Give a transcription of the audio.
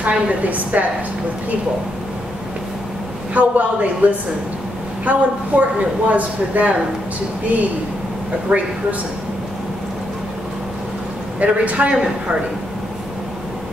Time that they spent with people, how well they listened, how important it was for them to be a great person. At a retirement party,